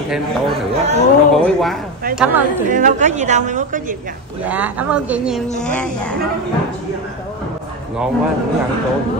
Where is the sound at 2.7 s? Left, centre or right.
Right.